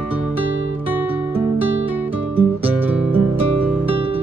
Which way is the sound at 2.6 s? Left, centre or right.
Centre.